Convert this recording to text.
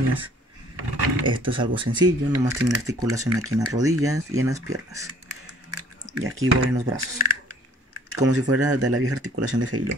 Esto es algo sencillo, nomás tiene articulación aquí en las rodillas y en las piernas. Y aquí igual en los brazos. Como si fuera de la vieja articulación de Halo.